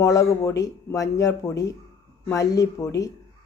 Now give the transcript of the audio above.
മുളക് പൊടി, മഞ്ഞൾപ്പൊടി, മല്ലിപ്പൊടി.